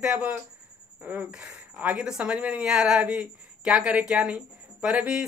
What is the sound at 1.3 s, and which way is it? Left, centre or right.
Speech, centre.